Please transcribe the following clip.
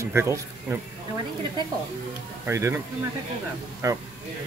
Some pickles? Nope. No, I didn't get a pickle. Oh, you didn't? Where'd my pickle go? Oh.